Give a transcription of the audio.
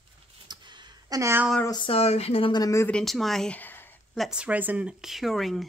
An hour or so, and then I'm going to move it into my Let's Resin curing